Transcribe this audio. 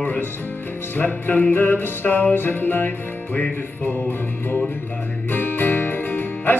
Us, slept under the stars at night, way before the morning light. I